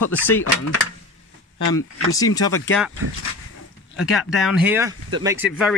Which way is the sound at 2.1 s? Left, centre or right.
Centre.